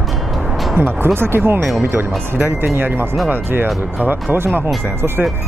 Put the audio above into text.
今黒崎方面を見ております。左手にありますのが JR 鹿児島本線、そして